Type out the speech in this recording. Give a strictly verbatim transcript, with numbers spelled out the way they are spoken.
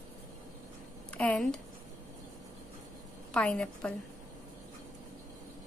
and pineapple.